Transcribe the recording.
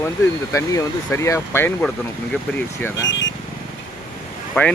வந்து இந்த தண்ணியை வந்து சரியாக பயன்படுத்தணும். மிகப்பெரிய விஷயம் தான்.